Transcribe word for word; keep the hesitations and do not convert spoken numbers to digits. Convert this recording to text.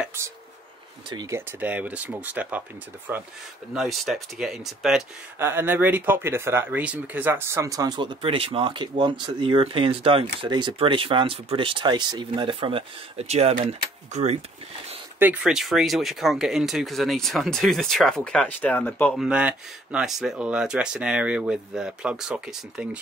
Until you get to there with a small step up into the front, but no steps to get into bed. Uh, and they're really popular for that reason, because that's sometimes what the British market wants that the Europeans don't. So these are British vans for British tastes, even though they're from a, a German group. Big fridge freezer, which I can't get into because I need to undo the travel catch down the bottom there. Nice little uh, dressing area with uh, plug sockets and things.